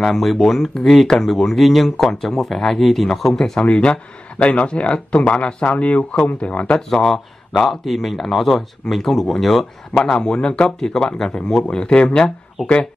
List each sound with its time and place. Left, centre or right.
0.0 s a man's voice: centre
3.5 s speech: left
6.9 s a man's voice: centre
10.0 s speech: centre
11.7 s speech: left